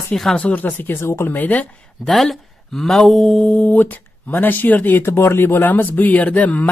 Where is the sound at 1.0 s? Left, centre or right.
Left.